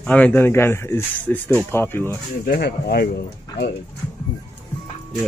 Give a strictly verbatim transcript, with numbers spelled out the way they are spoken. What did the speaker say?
I mean, then again, it's it's still popular. Yeah, they have Iroh. I, Yeah.